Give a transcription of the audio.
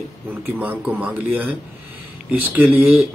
उनकी मांग को मांग लिया है। इसके लिए।